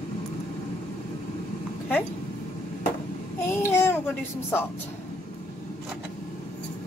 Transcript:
Okay. And we're going to do some salt.